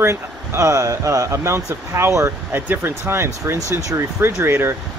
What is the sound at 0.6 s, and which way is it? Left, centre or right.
Speech, right.